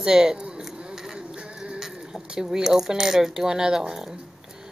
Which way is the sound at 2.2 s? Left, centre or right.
Centre.